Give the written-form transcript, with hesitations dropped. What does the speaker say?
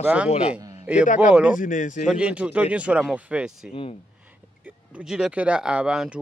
Gambye eyo Kyetaaga bboolo business. Toginsula mu face. Tugirekera abantu.